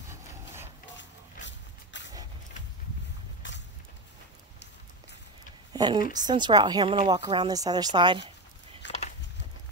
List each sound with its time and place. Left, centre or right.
0.9 s dog: left
5.7 s a woman's voice: centre
8.8 s a sound: left